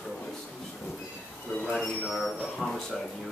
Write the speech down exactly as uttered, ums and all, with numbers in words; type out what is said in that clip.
Purpose. So we're running our, our homicide unit.